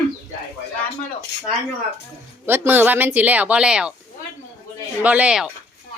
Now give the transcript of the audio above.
หวานมาลูก ร้านอยู่ครับ เบิดมือว่าแม่นสิแล้วบ่แล้ว บ่แล้ว